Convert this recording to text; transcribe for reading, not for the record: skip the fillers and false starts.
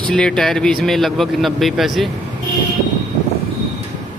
पिछले टायर भी इसमें लगभग 90 पैसे।